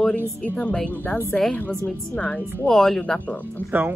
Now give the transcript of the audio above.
E também das ervas medicinais, o óleo da planta. Então,